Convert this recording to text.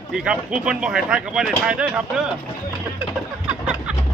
นี่ครับผู้เพิ่นบ่ให้ทายกับว่าได้ทายเด้อครับเด้อ